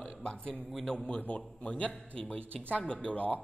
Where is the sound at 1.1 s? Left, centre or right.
Left.